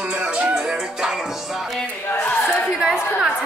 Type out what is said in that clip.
So if you guys could not